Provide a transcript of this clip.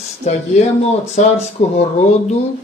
Стаємо царського роду.